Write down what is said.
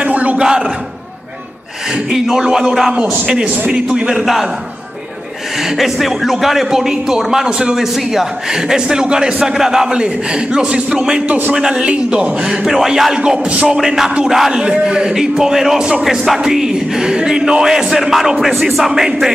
En un lugar y no lo adoramos en espíritu y verdad. Este lugar es bonito, hermano, se lo decía. Este lugar es agradable. Los instrumentos suenan lindo, pero hay algo sobrenatural y poderoso que está aquí. Y no es, hermano, precisamente.